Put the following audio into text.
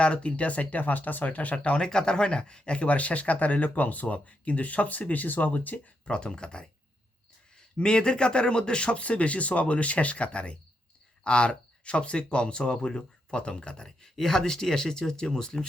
আরও 3টা 4টা 5টা 6টা 7টা অনেক কাতার হয় না, একেবারে শেষ কাতার হলো কম সোয়াব, কিন্তু সবচেয়ে বেশি সোয়াব হচ্ছে প্রথম কাতারে। মেয়েদের কাতারের মধ্যে সবচেয়ে বেশি সোয়াব হলো শেষ কাতারে, আর সবচেয়ে কম সোয়াব হলো প্রথম কাতারে। এই হাদিসটি এসেছে হচ্ছে মুসলিম।